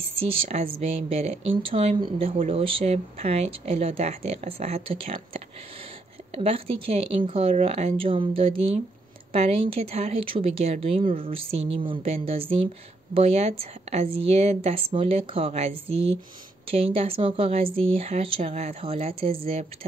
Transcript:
خیسیش از بین بره. این time به حول و حوش 5 الی 10 دقیقه است و حتی کمتر. وقتی که این کار را انجام دادیم، برای اینکه طرح چوب گردوییم رو رو سینیمون بندازیم، باید از یه دستمال کاغذی که این دستمال کاغذی هر چقدر حالت زبرتر.